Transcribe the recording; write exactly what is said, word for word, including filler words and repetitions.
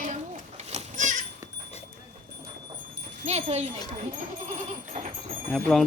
แม่เธออยู่ไหนคุณ ครับลอง